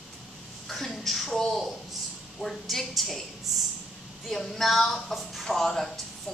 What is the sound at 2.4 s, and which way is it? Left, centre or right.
Speech, centre.